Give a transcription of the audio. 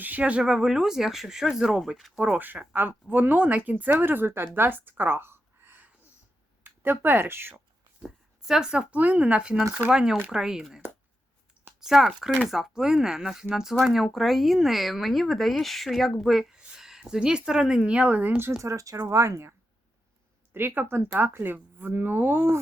Ще живе в ілюзіях, що щось зробить хороше, а воно на кінцевий результат дасть крах. Тепер що? Це все вплине на фінансування України. Ця криза вплине на фінансування України. Мені видає, що якби з однієї сторони ні, але з іншої це розчарування. Трійка пентаклів, ну,